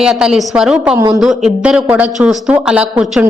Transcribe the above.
తల్లి స్వరూపం ముందు ఇద్దరు కూడా చూస్తూ అలా కూర్చుంటారు.